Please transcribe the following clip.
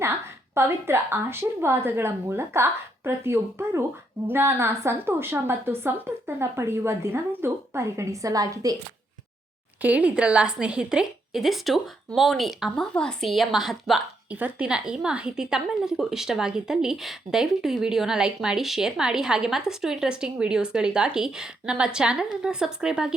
ಪವಿತ್ರ ಆಶೀರ್ವಾದಗಳ ಮೂಲಕ ಪ್ರತಿಯೊಬ್ಬರೂ ಜ್ಞಾನ, ಸಂತೋಷ ಮತ್ತು ಸಂಪತ್ತನ್ನು ಪಡೆಯುವ ದಿನವೆಂದು ಪರಿಗಣಿಸಲಾಗಿದೆ. ಕೇಳಿದ್ರಲ್ಲ ಸ್ನೇಹಿತರೆ, ಇದಿಷ್ಟು ಮೌನಿ ಅಮಾವಾಸ್ಯೆಯ ಮಹತ್ವ. ಇವತ್ತಿನ ಈ ಮಾಹಿತಿ ತಮ್ಮೆಲ್ಲರಿಗೂ ಇಷ್ಟವಾಗಿದ್ದಲ್ಲಿ ದಯವಿಟ್ಟು ಈ ವಿಡಿಯೋನ ಲೈಕ್ ಮಾಡಿ, ಶೇರ್ ಮಾಡಿ. ಹಾಗೆ ಮತ್ತಷ್ಟು ಇಂಟ್ರೆಸ್ಟಿಂಗ್ ವಿಡಿಯೋಸ್ಗಳಿಗಾಗಿ ನಮ್ಮ ಚಾನಲನ್ನು ಸಬ್ಸ್ಕ್ರೈಬ್ ಆಗಿ.